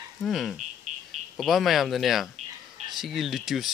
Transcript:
ꯄꯄꯥ ꯃꯌꯥꯝꯗꯅꯦ ꯁꯤꯒꯤ ꯂꯤꯇ꯭ꯌꯨꯁ।